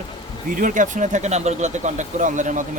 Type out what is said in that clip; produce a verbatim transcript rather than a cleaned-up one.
ভিডিওর ক্যাপশনে থাকা নাম্বারগুলোতে কন্ট্যাক্ট করে অনলাইনের মাধ্যমে।